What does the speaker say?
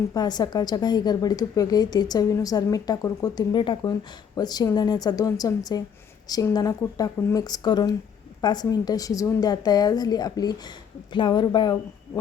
पहा, सकाळच्या घाई गडबडीत उपयोगी येते. चवीनुसार मीठ टाकून, कोथिंबीर टाकून व शेंगदाण्याचा 2 चमचे शेंगदाणा कूट टाकून मिक्स करून 5 मिनटं शिजवून द्या. तयार झाली आपली फ्लावर.